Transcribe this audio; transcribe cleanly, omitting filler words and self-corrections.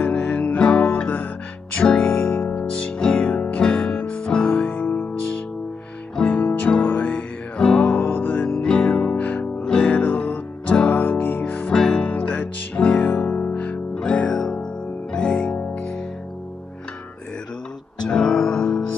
And all the treats you can find. Enjoy all the new little doggy friends that you will make. Little dog.